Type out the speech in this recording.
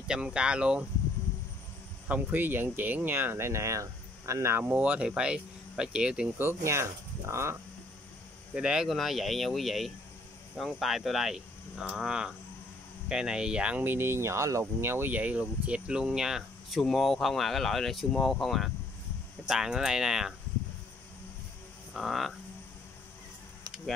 200k luôn, không phí vận chuyển nha. Đây nè, anh nào mua thì phải chịu tiền cước nha. Đó, cái đế của nó vậy nha quý vị, ngón tay tôi đây. Đó, cây này dạng mini nhỏ lùn nha quý vị, lùn xịt luôn nha, sumo không à, cái loại này sumo không à. Cái tàn ở đây nè. Đó.